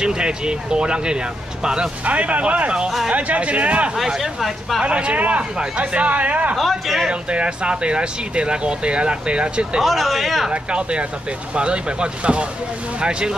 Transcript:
先提钱，五个人去尔，100了。 100块，来这一个啊，海鲜牌100，海鲜花牌一块，一块、两块来，三块来，四块来，五块来，六块来，七块来，八块来，九块来，10块，100了，100块，100块。海鲜。